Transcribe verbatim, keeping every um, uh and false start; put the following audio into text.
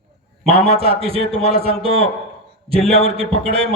मामाचा अतिशय तुम्हाला सांगतो जिल्ह्यावरती पकड आहे.